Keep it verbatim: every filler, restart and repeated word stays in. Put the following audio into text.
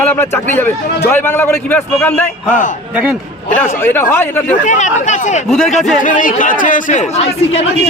আপনার চাকরি যাবে। জয় বাংলা করে কিভাবে স্লোগান দেয়? হ্যাঁ, দেখেন। এটা এটা হয়, এটা বুথের কাছে। এই কাছে এসে।